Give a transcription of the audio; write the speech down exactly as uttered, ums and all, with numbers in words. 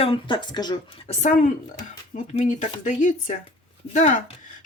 Я вам так скажу, сам, от мені так здається, да,